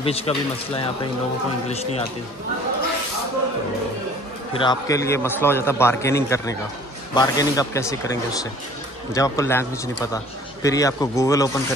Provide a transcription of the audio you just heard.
Language का भी मसला है यहाँ पे, इन लोगों को इंग्लिश नहीं आती, तो फिर आपके लिए मसला हो जाता है बार्गेनिंग करने का। बार्गेनिंग आप कैसे करेंगे उससे जब आपको लैंग्वेज नहीं पता। फिर ये आपको गूगल ओपन।